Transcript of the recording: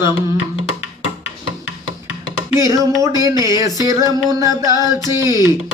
ఇరుముడినే శిరమున దాల్చి.